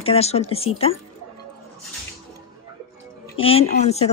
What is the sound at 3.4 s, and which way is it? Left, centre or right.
Speech, centre.